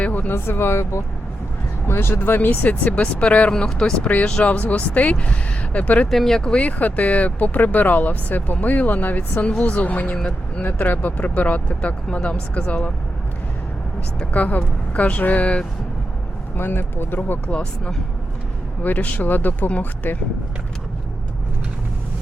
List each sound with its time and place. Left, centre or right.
0.0 s a sound: left
0.3 s speech: left
6.1 s speech: centre; by 12.9 s left
14.3 s speech: left
16.6 s speech: left
17.5 s speech: centre
18.8 s speech: left